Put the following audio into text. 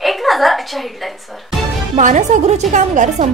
एक नजर आजच्या हेडलाईन्सवर. मानस अग्रोचे कामगार.